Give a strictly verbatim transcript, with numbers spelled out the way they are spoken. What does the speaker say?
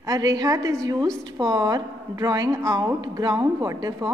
A rehat is used for drawing out groundwater for